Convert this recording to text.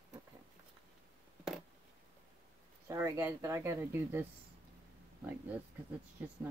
Okay. Sorry guys, but I gotta do this like this because it's just not.